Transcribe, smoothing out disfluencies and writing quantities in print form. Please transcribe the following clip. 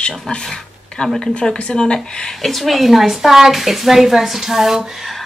Sure my camera can focus in on it. It's a really nice bag. It's very versatile.